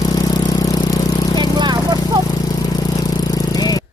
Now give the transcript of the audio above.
ແກງລາວໝົດສົບ. ນີ້.